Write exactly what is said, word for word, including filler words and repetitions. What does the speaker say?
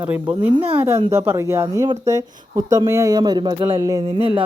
പറയുമ്പോൾ നിന്നെ ആരാ എന്താ പറയുക, നീ ഇവിടുത്തെ ഉത്തമയായ മരുമകളല്ലേ, നിന്നെ എല്ലാ.